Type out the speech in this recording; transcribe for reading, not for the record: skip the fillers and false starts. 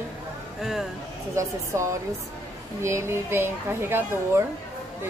Seus acessórios. E ele vem carregador.